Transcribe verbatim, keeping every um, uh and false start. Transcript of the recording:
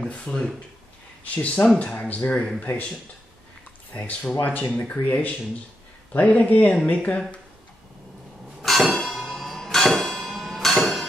The flute. She's sometimes very impatient. Thanks for watching the creations. Play it again, Mika.